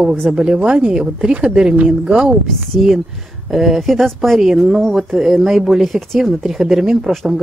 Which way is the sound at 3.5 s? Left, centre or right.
Centre.